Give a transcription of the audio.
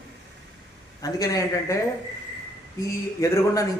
అందుకనే ఏంటంటే ఈ ఎదురుగుండా.